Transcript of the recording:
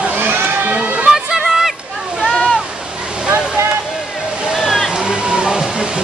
Come on, Cedric!